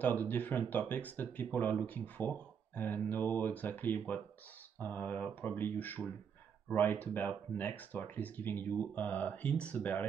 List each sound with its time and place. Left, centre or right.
0.0 s speech: left